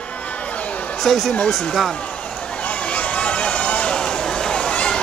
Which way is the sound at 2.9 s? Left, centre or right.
Left.